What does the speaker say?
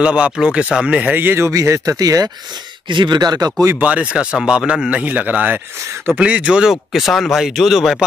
मतलब आप लोगों के सामने है, ये जो भी है स्थिति है, किसी प्रकार का कोई बारिश का संभावना नहीं लग रहा है। तो प्लीज़ जो जो किसान भाई, जो जो व्यापारी।